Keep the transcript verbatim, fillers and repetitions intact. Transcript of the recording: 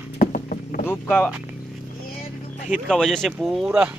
धूप का हीट का वजह से पूरा।